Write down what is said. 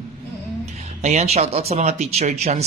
Ayan, shout out sa mga teacher dyan.